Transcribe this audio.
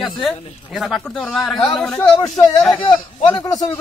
আছে, ঠিক আছে, পাঠ করতে পারবা? হ্যাঁ, অবশ্যই অবশ্যই, এর আগে অনেকগুলো ছবি।